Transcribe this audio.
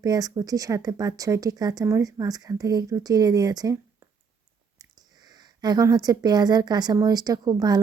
পেঁয়াজ কুচি, সাথে 5-6টি কাঁচামরিচ মাঝখান থেকে একটু চিড়ে দিয়েছে। এখন হচ্ছে পেঁয়াজ আর কাঁচামরিচটা খুব ভালো।